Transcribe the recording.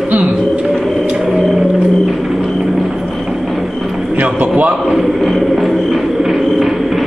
Vediamo un po' qua.